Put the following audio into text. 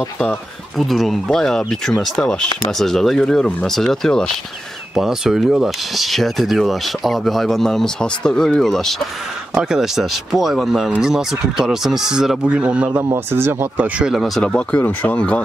Hatta bu durum bayağı bir kümeste var. Mesajlarda görüyorum. Mesaj atıyorlar. Bana söylüyorlar. Şikayet ediyorlar. Abi hayvanlarımız hasta, ölüyorlar. Arkadaşlar bu hayvanlarınızı nasıl kurtarırsınız? Sizlere bugün onlardan bahsedeceğim. Hatta şöyle mesela bakıyorum şu an.